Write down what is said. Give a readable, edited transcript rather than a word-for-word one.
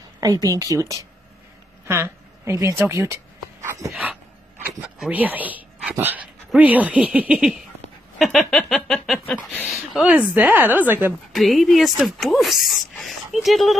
Are you being cute? Huh? Are you being so cute? Really? Really? What was that? That was like the babiest of boofs. You did a little.